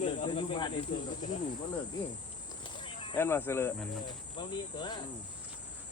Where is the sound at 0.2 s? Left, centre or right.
Centre.